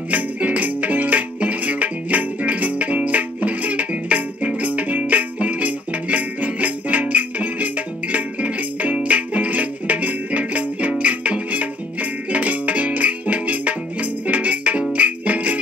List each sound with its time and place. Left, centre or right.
0.1 s music: right